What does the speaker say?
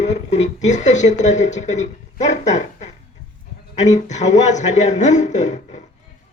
कुणी तीर्थक्षेत्राच्या ठिकाणी करतात आणि धावा झाल्यानंतर.